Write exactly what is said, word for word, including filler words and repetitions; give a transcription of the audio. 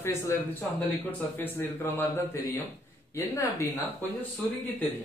சர்ஃபேஸ்ல இருந்துச்சோ அந்த லிக்விட் சர்ஃபேஸ்ல இருக்கிற மாதிரி தான் தெரியும். என்ன அப்படின்னா கொஞ்சம் சுருங்கி தெரியும்.